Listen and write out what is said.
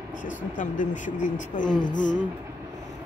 Сейчас он там дым еще где-нибудь появится. Угу.